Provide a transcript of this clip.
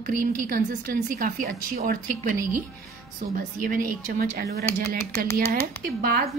Cream की consistency काफ़ी अच्छी और थिक बनेगी। सो बस ये मैंने 1 चम्मच aloe vera gel add कर लिया है। के बाद।